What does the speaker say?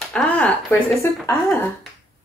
Ah, pues ese. Ah.